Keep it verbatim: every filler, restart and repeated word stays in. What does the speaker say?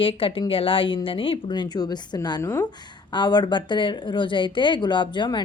Cake cutting ఎలా అయ్యిందని ఇప్పుడు నేను చూపిస్తున్నాను. వాడు బర్త్డే రోజు అయితే గులాబ్ జామ్.